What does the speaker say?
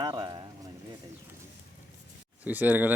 మనకి రేట్ అయిపోయింది. చూశారు కదా.